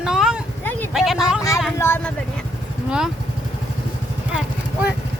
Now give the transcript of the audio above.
น้อง แล้วหยิบ ไปกับน้อง ปลาตายมันลอยมาแบบเนี้ย เหรอ อ่ะ